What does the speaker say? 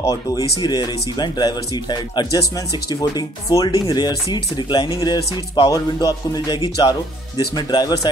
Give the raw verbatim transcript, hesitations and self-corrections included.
Auto A C, rear A C vent, driver seat head adjustment, sixty forty folding rear seats, reclining rear seats, power window आपको मिल जाएगी चारों, जिसमें driver side.